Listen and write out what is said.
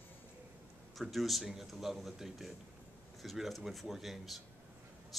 Producing at the level that they did, because we'd have to win 4 games.